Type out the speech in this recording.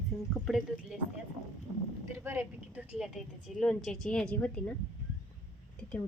कपडे धुतले असते तरी बऱ्यापैकी धुतल्या ते त्याची लोणच्याची ह्याची होती ना ते तेवढी.